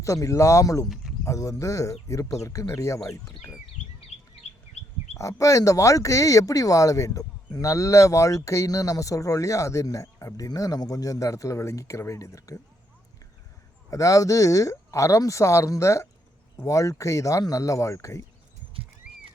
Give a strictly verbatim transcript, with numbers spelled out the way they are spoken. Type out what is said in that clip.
இல்லாமலும் அது வந்து இருப்பதற்கு நிறைய வாய்ப்பு இருக்கிறது. அப்போ இந்த வாழ்க்கையை எப்படி வாழ வேண்டும், நல்ல வாழ்க்கைன்னு நம்ம சொல்கிறோம் இல்லையா, அது என்ன அப்படின்னு நம்ம கொஞ்சம் இந்த இடத்துல விளங்கிக்கிற வேண்டியது இருக்குது. அதாவது அறம் சார்ந்த வாழ்க்கை தான் நல்ல வாழ்க்கை.